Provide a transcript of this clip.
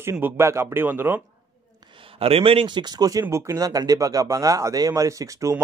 Book back அப்படியே வந்துடும். Remaining 6 question புக்குன்னு தான் கண்டிப்பாக கேட்பாங்க. அதே மாதிரி 6 2.